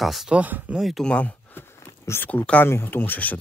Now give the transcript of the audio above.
Casto. No i tu mam już z kulkami, no tu muszę jeszcze